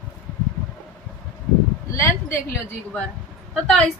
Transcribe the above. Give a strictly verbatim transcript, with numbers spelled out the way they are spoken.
Length देख लो जी एक बार, तैतालीस।